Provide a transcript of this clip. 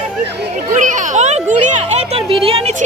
গুড়িয়া। ও গুড়িয়া, এই তোর বিরিয়ানি।